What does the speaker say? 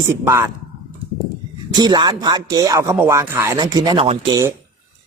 20 บาท ที่ร้านพระเก๊เอาเข้ามาวางขายนั่นคือแน่นอนเก๊